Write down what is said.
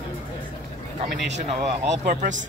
Combination of all-purpose.